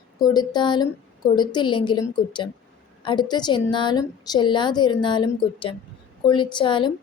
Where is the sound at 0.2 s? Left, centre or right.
Centre.